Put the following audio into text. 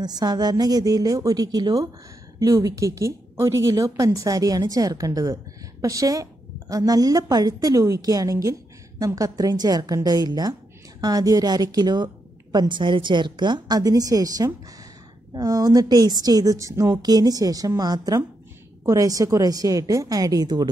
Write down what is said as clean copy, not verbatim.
സാധാരണഗതിയിൽ 1 kilo ലൂവിക്കയ്ക്ക് 1 kilo പഞ്ചസാരയാണ് ചേർക്കേണ്ടത്. പക്ഷേ നല്ല പഴുത്ത ലൂവിക്കയാണെങ്കിൽ നമുക്ക് അത്രയും ചേർക്കേണ്ടതില്ല. ആദ്യം ഒരു 1/2 കിലോ പഞ്ചസാര ചേർക്കുക. അതിനുശേഷം ഒന്ന് ടേസ്റ്റ് ചെയ്ത് നോക്കിയതിന് ശേഷം മാത്രം കുറേശ്ശെ കുറേശ്ശെയായിട്ട് ആഡ് ചെയ്ത് കൊടുക്കുക.